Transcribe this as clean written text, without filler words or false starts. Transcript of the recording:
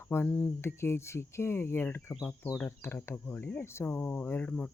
1 ಕೆಜಿಗೆ 2 kebab powder ಥರ ತೊಗೊಳ್ಳಿ. ಸೊ 2.